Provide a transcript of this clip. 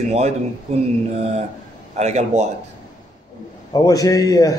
وايد ونكون على قلب واحد. أول شيء.